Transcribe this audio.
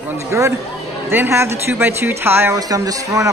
One's good. Didn't have the 2x2 tile, so I'm just throwing up.